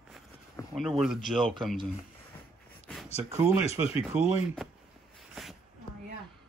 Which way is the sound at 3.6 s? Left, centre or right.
Centre.